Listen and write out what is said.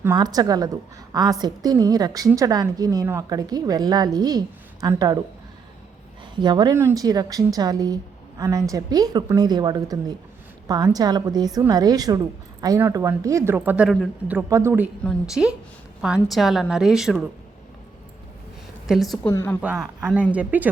మార్చగలదు. ఆ శక్తిని రక్షించడానికి నేను అక్కడికి వెళ్ళాలి అంటాడు. ఎవరి నుంచి రక్షించాలి అని చెప్పి రుక్మిణీదేవి అడుగుతుంది. పాంచాలపు దేశు నరేషుడు అయినటువంటి ద్రుపదుడి నుంచి పాంచాల నరేషుడు తెలుసుకున్న అని చెప్పి.